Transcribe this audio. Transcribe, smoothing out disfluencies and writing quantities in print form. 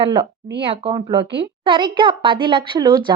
నీ అకౌంట్లోకి సరిగ్గా 10 లక్షలు.